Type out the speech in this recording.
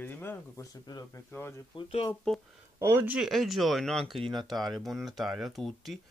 Di me anche questo episodio perché oggi purtroppo oggi è il giorno anche di Natale, buon Natale a tutti.